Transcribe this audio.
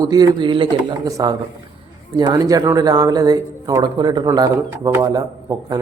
പുതിയൊരു വീഡിയോയിലേക്ക് എല്ലാവർക്കും സ്വാഗതം. ഞാനും ചേട്ടനോട് രാവിലെ ഉടക്കോല ഇട്ടിട്ടുണ്ടായിരുന്നു. അപ്പോൾ വല പൊക്കാൻ.